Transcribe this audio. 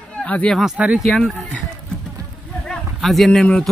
Aziya 5 tarík yián, aziya Nemrut.